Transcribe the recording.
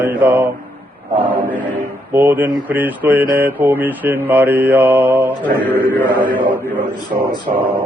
아멘. 모든 그리스도인의 도움이신 마리아, 저희를 위하여 빌어주소서.